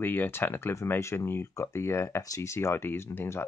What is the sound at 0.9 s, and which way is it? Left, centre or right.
Speech, left.